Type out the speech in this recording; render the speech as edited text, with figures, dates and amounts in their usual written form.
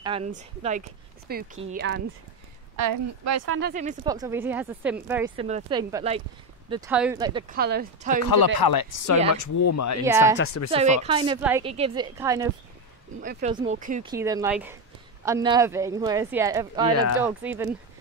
And like spooky and whereas Fantastic Mr. Fox obviously has a very similar thing, but like the tone, like the colour tones, the colour palette's so much warmer in Fantastic Mr. Fox. So it kind of like, it gives it kind of, it feels more kooky than like unnerving. Whereas yeah, Isle of Dogs, even.